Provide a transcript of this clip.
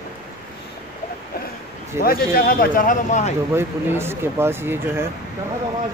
ये देखिए Dubai police के पास ये जो है।